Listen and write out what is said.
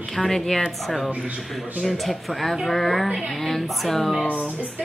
Counted yet, so it's gonna take forever, and so.